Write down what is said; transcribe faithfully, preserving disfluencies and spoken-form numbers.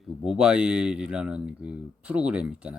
그 모바일이라는 그 프로그램 있잖아요.